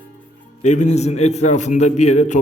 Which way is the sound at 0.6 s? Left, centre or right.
Left.